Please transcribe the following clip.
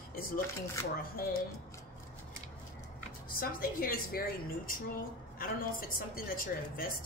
Is looking for a home. Something here is very neutral. I don't know if it's something that you're investing.